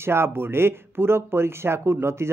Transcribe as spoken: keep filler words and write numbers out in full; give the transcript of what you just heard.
बोर्डले पूरक परीक्षाको नतिजा।